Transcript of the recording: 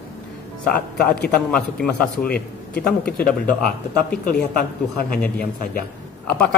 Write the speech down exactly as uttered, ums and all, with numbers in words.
Saat, saat kita memasuki masa sulit, kita mungkin sudah berdoa, tetapi kelihatan Tuhan hanya diam saja. Apakah